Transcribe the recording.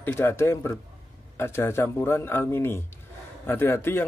Tidak ada yang ada campuran alumini. Hati-hati yang